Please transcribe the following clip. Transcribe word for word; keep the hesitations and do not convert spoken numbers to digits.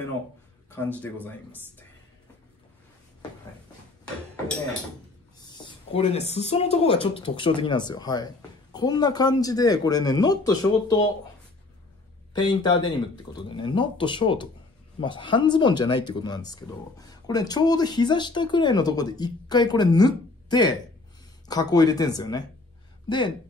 の感じでございます。はい。でね、これね、裾のとこがちょっと特徴的なんですよ。はい。こんな感じで、これね、 Not short painter denim ってことでね、 Not short。まあ、半ズボンじゃないってことなんですけど、これちょうど膝下くらいのところで一回これ縫って、加工入れてるんですよね。で、